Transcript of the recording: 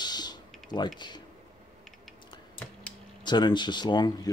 Like 10 inches long.